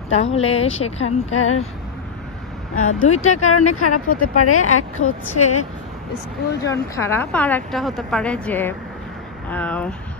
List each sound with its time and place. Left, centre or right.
0.1 s speech: left
0.9 s a woman's voice: left
2.7 s a woman's voice: left
6.6 s a woman's voice: centre